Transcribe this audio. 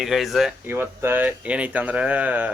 Guys, ಇವತ್ತು ಏನೈತೆ ಅಂದ್ರೆ.